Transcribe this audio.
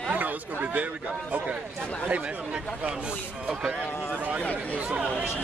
You know, it's gonna be, there we go. Okay. Hey, man. Okay.